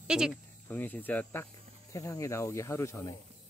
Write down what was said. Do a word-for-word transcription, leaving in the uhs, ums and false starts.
이직. 동이 진짜 딱 세상에 나오기 하루 전에.